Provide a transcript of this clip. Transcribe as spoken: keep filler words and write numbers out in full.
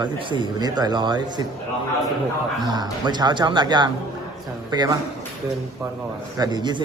ร้อยสิบสี่วันนี้ต่อยร้อยสิบ สิบหกครับ อ่าเมื่อเช้าช้ำหนักยัง ใช่ เป็นไงบ้าง เกินปอนด์กว่า ก็ดียืด